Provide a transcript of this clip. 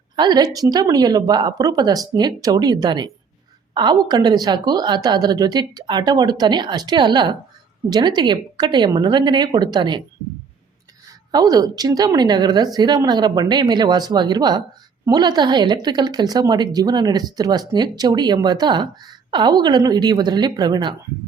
ಆದರೆ ಚಿಂತಾಮಣಿಯಲ್ಲೊಬ್ಬ ಅಪರೂಪದ ಸ್ನೇಕ್ ಚೌಡಿ ಇದ್ದಾನೆ. ಹಾವು ಕಂಡರೆ ಸಾಕು, ಆತ ಅದರ ಜೊತೆ ಆಟವಾಡುತ್ತಾನೆ. ಅಷ್ಟೇ ಅಲ್ಲ, ಜನತೆಗೆ ಪುಕ್ಕಟೆಯ ಮನರಂಜನೆಯೂ ಕೊಡುತ್ತಾನೆ. ಹೌದು, ಚಿಂತಾಮಣಿ ನಗರದ ಶ್ರೀರಾಮನಗರ ಬಂಡೆಯ ಮೇಲೆ ವಾಸವಾಗಿರುವ, ಮೂಲತಃ ಎಲೆಕ್ಟ್ರಿಕಲ್ ಕೆಲಸ ಮಾಡಿ ಜೀವನ ನಡೆಸುತ್ತಿರುವ ಸ್ನೇಕ್ ಚೌಡಿ ಎಂಬಾತ ಹಾವುಗಳನ್ನು ಹಿಡಿಯುವುದರಲ್ಲಿ ಪ್ರವೀಣ.